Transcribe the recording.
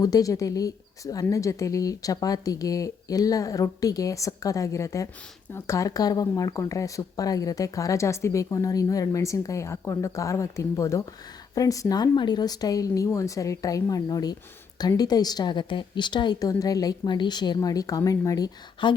ಮುದ್ದೆ ಜೊತೇಲಿ, ಅನ್ನದ ಜೊತೇಲಿ, ಚಪಾತಿಗೆ, ಎಲ್ಲ ರೊಟ್ಟಿಗೆ ಸಕ್ಕತ್ತಾಗಿರುತ್ತೆ. ಖಾರ ಖಾರವಾಗಿ ಮಾಡಿಕೊಂಡ್ರೆ ಸೂಪರಾಗಿರುತ್ತೆ. ಖಾರ ಜಾಸ್ತಿ ಬೇಕು ಅನ್ನೋರು ಇನ್ನೂ 2 ಮೆಣಸಿನ್ಕಾಯಿ ಹಾಕ್ಕೊಂಡು ಖಾರವಾಗಿ ತಿನ್ಬೋದು. ಫ್ರೆಂಡ್ಸ್, ನಾನು ಮಾಡಿರೋ ಸ್ಟೈಲ್ ನೀವು ಒಂದ್ಸರಿ ಟ್ರೈ ಮಾಡಿ ನೋಡಿ, ಖಂಡಿತ ಇಷ್ಟ ಆಗುತ್ತೆ. ಇಷ್ಟ ಆಯಿತು ಅಂದರೆ ಲೈಕ್ ಮಾಡಿ, ಶೇರ್ ಮಾಡಿ, ಕಾಮೆಂಟ್ ಮಾಡಿ. ಹಾಗೆ.